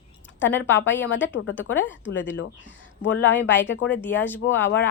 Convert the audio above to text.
তানের পাপাই আমাদের টোটোতে করে তুলে দিল, বললো আমি বাইকে করে দিয়ে আসবো, আবার।